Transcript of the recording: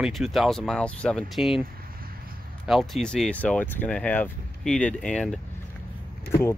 22,000 miles, 17 LTZ, so it's going to have heated and cooled